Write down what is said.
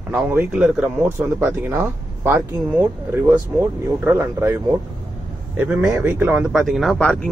நான் உங்கள் வெஹிக்கிளில் இருக்கிற மோட்ஸ் வந்து பார்த்தீங்கன்னா parking mode, reverse mode, neutral and drive mode. எப்பயுமே வெஹிக்கிளை வந்து பார்த்தீங்கன்னா பார்க்கிங்.